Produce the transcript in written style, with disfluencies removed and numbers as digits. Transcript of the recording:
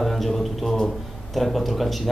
Avevamo già battuto 3-4 calci.